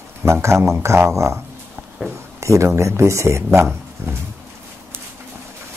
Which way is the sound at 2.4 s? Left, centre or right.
Right.